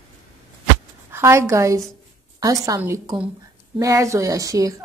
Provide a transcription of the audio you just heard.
Hi guys, अस्सलाम वालेकुम। मैं ज़ोया शेख।